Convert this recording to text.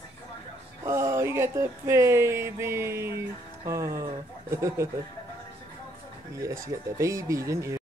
Oh, you got the baby. Oh. Yes, you got the baby, didn't you?